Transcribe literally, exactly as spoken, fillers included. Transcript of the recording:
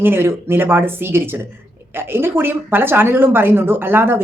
ഇങ്ങനെ ഒരു നിലപാട് സ്വീകരിച്ചത്. എങ്കിൽ കൂടിയും പല ചാനലുകളും പറയുന്നുണ്ട് അല്ലാതെ.